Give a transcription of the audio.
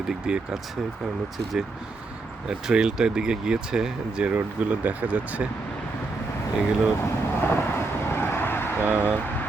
এদিক দিয়ে কাছে, কারণ হচ্ছে যে ট্রেলটা এদিকে গিয়েছে, যে রোডগুলো দেখা যাচ্ছে এগুলো।